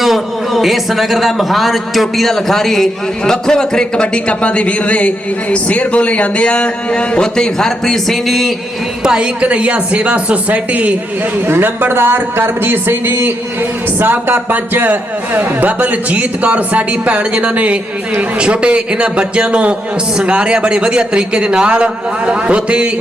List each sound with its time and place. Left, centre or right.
0.0 s a man's voice: centre
9.0 s a woman's voice: centre
11.4 s a woman's voice: right; by 22.9 s centre